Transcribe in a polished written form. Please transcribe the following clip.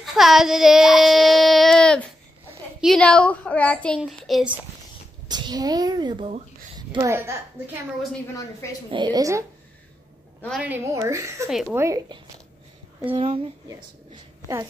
Positive. Okay. You know, our acting is terrible, but Yeah, the camera wasn't even on your face when you did that. Is it? Not anymore. Wait, where is it on me? Yes, it is. Okay.